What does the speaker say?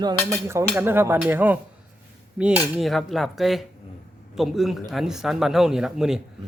น้องครับมากินข้าวนำกันเด้อครับบัดนี้เฮา มีนี่ครับลาบไก่ ต้มอึ่งอาหารอีสานบ้านเฮานี่ล่ะมื้อนี้